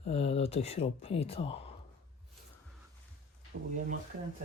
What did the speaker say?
Do tych śrub. I co? Próbujemy odkręcać.